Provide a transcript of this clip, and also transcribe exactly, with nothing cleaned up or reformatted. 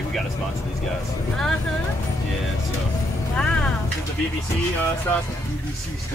We gotta sponsor these guys. Uh-huh. Yeah, so. Wow. This is the B B C uh, stuff? B B C stuff.